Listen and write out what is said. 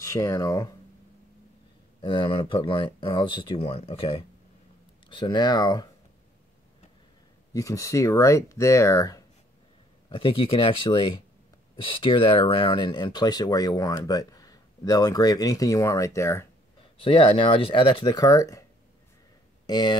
Channel, and then I'm going to put line, oh, let's just do one. Okay. So now you can see right there, I think you can actually steer that around and place it where you want, but they'll engrave anything you want right there. So yeah, now I just add that to the cart, and